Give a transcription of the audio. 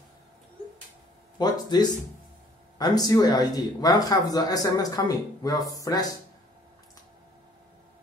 Watch this MCU LED. When have the SMS coming, will flash.